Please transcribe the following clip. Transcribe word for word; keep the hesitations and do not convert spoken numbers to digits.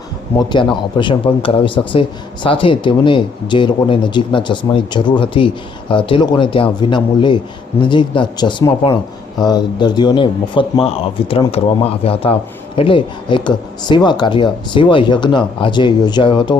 મોતિયાના operation પણ કરાવી શકશે. સાથે તેમને જે લોકોને નજીકના ચશ્માની જરૂર હતી અ, તે લોકોને ત્યાં વિનામૂલ્યે નજીકના ચશ્મા પણ અ, દર્દીઓને મફતમાં વિતરણ કરવામાં આવ્યા હતા. એટલે એક સેવા કાર્ય, સેવા યજ્ઞ આજે યોજાયો હતો.